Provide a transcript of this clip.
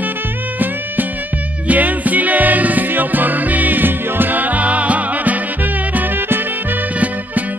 Y en silencio por mí llorará.